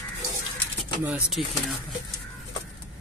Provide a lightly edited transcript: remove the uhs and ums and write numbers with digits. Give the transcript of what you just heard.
बस ठीक है यहाँ पर।